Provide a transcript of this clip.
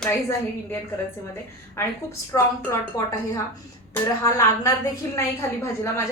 Price आहे Indian करन्सीमध्ये आणि खूप स्ट्रॉंग पॉट आहे हा. तर हा लागणार देखील नाही खाली भाजीला. माझ्या.